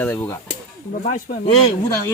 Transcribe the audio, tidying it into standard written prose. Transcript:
যাইবো গা। এই।